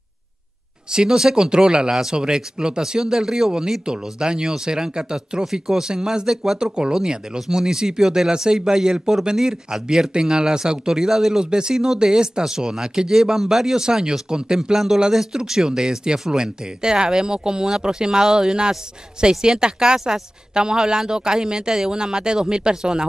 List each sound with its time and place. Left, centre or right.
0.8 s speech: centre